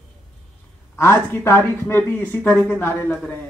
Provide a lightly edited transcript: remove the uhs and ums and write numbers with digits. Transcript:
आज की तारीख में भी इसी तरह के नारे लग रहे हैं।